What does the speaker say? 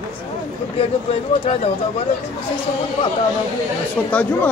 Tô perdendo pra ele uma atrás da outra. Agora eu não sei se eu vou empatar, não. Só tá demais.